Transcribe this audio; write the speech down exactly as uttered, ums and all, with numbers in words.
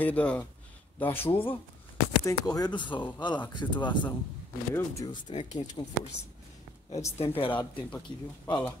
Da, da chuva, tem que correr do sol. Olha lá que situação. Meu Deus, trem é quente com força. É destemperado o tempo aqui, viu? Olha lá.